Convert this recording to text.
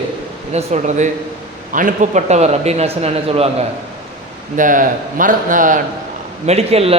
என்ன சொல்கிறது, அனுப்பப்பட்டவர் அப்படின்னு என்ன சொல்லுவாங்க, இந்த மெடிக்கலில்.